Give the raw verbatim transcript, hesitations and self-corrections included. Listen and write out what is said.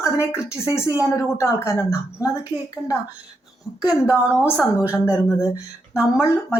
അതിനെ ക്രിറ്റിസൈസ് ചെയ്യാൻ ഒരു കൂട്ടം ആൾക്കാരുണ്ട്. നമ്മളത് കേൾക്കണ്ട. നമുക്ക് എന്താണോ സന്തോഷം തരുന്നത്, നമ്മൾ.